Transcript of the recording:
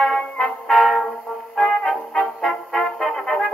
(no speech)